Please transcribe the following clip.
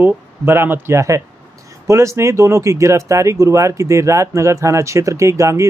बरामद किया है। पुलिस ने दोनों की गिरफ्तारी गुरुवार की देर रात नगर थाना क्षेत्र के गांगी